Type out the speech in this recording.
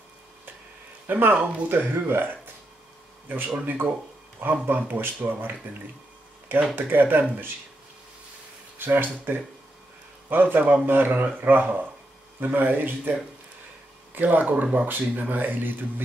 Nämä on muuten hyvät. Jos on niinku hampaanpoistoa varten, niin käyttäkää tämmöisiä. Säästätte valtavan määrän rahaa. Nämä ei sitten Kela-korvauksiin nämä ei liity.